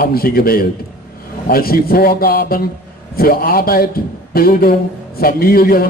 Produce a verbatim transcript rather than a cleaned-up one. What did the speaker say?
Haben sie gewählt, als sie vorgaben, für Arbeit, Bildung, Familie.